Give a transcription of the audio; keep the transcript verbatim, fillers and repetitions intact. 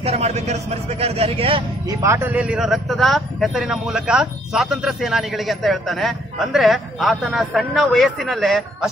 ಮಾಡ್ಬೇಕಾದ್ರೆ ಸ್ಮರಿಸಬೇಕಾದ್ರೆ ಯಾರಿಗೆ? ಈ ಬಾಟಲಿಯಲ್ಲಿರೋ ರಕ್ತದ ಹೆಸರಿನ ಮೂಲಕ ಸ್ವಾತಂತ್ರ್ಯ ಸೇನಾನಿಗಳಿಗೆ ಅಂತ ಹೇಳ್ತಾನೆ. ಅಂದ್ರೆ ಆತನ ಸಣ್ಣ ವಯಸ್ಸಿನಲ್ಲೇ.